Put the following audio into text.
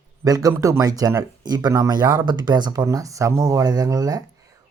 Welcome to my channel. இப்போ நம்ம யாரை பற்றி பேச போகிறோன்னா, சமூக வலைதளங்களில்.